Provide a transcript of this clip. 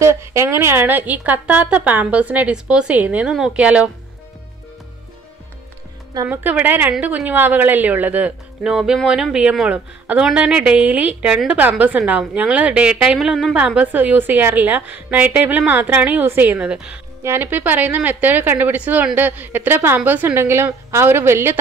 എങ്ങനെയാണ് ഈ കത്താത്ത പാമ്പേഴ്സിനെ ഡിസ്പോസ് ചെയ്യുന്നതെന്ന് നോക്കിയാലോ. നമുക്കിവിടെ രണ്ട് കുഞ്ഞുവാവകളല്ലേ ഉള്ളത്, നോബി മോനും ബിയമോളും. അതുകൊണ്ട് തന്നെ ഡെയിലി 2 പാമ്പേഴ്സ് ഉണ്ടാവും. ഞങ്ങൾ ഡേ ടൈമിലൊന്നും പാമ്പേഴ്സ് യൂസ് ചെയ്യാറില്ല, നൈറ്റ് ടൈമിൽ മാത്രമാണ് യൂസ് ചെയ്യുന്നത്. ഞാനിപ്പോൾ ഈ പറയുന്ന മെത്തേഡ് കണ്ടുപിടിച്ചതുകൊണ്ട് എത്ര പാമ്പേഴ്സ് ഉണ്ടെങ്കിലും ആ ഒരു വലിയ